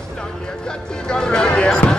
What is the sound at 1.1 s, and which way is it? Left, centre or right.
Basketball bounce, centre.